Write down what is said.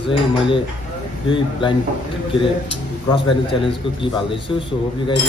चाहिँ मैले यही ब्लाइन्ड के अरे cross balance च्यालेन्जको clip हाल्दैछु। So hope you guys.